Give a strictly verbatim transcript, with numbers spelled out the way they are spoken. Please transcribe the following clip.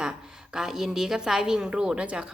ก็ยินดีกับสายวิ่งรูดเนาะจ้ะ